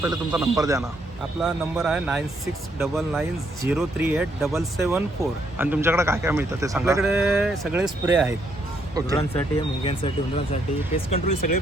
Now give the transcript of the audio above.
पहिले तुमचा नंबर द्या ना. आपला नंबर आहे 9699038774. आणि तुमच्याकडे काय काय मिळतं ते सांगा. आपल्याकडे सगळे स्प्रे आहेत. उंदरांसाठी, मुंग्यांसाठी, उंदरांसाठी, पेस्ट कंट्रोल सगळे.